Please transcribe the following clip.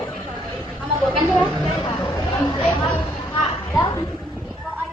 เอามาบวกกันใช่ไหม ใช่ค่ะ แล้ว